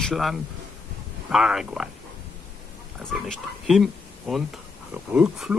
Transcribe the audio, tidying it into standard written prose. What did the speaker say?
Deutschland, Paraguay. Also nicht Hin- und Rückflug.